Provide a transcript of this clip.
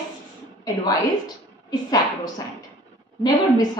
Advised is sacrosanct. Never miss.